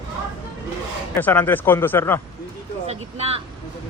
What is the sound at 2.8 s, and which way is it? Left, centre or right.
Speech, centre.